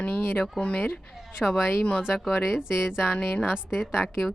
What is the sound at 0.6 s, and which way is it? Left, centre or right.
Speech, left.